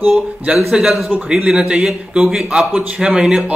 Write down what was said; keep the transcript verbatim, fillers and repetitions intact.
जल्द से जल्द इसको खरीद लेना चाहिए, क्योंकि आपको छह महीने।